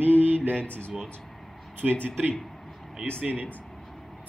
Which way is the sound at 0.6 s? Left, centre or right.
Left.